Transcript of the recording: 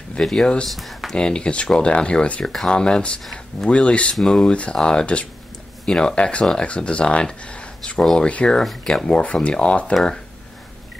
Videos, and you can scroll down here with your comments. Really smooth, just, you know, excellent, excellent design. Scroll over here, get more from the author.